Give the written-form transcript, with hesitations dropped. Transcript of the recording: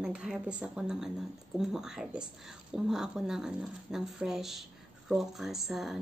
Nag-harvest ako ng ano, kumuha ako ng ano, ng fresh roca sa